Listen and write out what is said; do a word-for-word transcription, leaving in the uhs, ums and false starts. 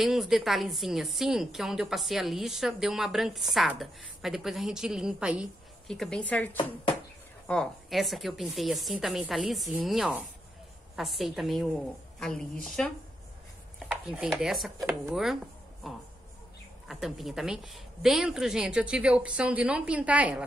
Tem uns detalhezinhos assim, que é onde eu passei a lixa, deu uma branquiçada. Mas depois a gente limpa aí, fica bem certinho. Ó, essa aqui eu pintei assim, também tá lisinha, ó. Passei também o, a lixa. Pintei dessa cor, ó. A tampinha também. Dentro, gente, eu tive a opção de não pintar ela.